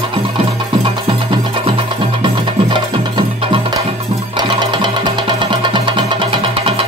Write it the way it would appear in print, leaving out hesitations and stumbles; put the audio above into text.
(no speech)